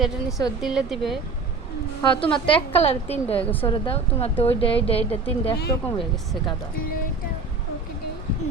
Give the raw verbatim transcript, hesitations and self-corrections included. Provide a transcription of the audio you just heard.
এটা নিচে দিলে দিবে। হ্যাঁ, তোমার তো এক কালার তিনটা হয়ে গেছে, ওরে দাও। তোমার তো ওইটা এইটা এইটা তিনটা একরকম হয়ে গেছে গাদা। এটা ওকে দিই।